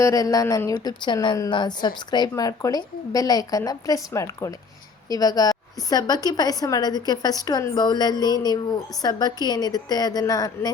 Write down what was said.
ಅವರೆಲ್ಲ ನನ್ನ ಯೂಟ್ಯೂಬ್ ಚಾನಲ್ನ ಸಬ್ಸ್ಕ್ರೈಬ್ ಮಾಡ್ಕೊಳ್ಳಿ, ಬೆಲ್ ಐಕನ್ನ ಪ್ರೆಸ್ ಮಾಡ್ಕೊಳ್ಳಿ. ಇವಾಗ ಸಬ್ಬಕ್ಕಿ ಪಾಯಸ ಮಾಡೋದಕ್ಕೆ ಫಸ್ಟ್ ಒಂದು ಬೌಲಲ್ಲಿ ನೀವು ಸಬ್ಬಕ್ಕಿ ಏನಿರುತ್ತೆ ಅದನ್ನು.